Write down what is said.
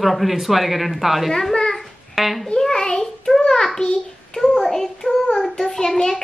Dovrò aprire i suoi regali a Natale. Mamma, io e tu apri, tu mia.